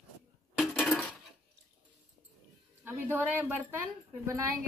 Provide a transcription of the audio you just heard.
अभी धो रहे हैं बर्तन, फिर बनाएंगे।